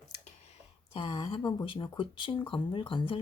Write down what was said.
자, 한번 보시면 고층 건물 건설.